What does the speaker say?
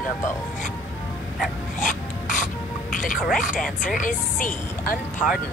The correct answer is C, unpardonable.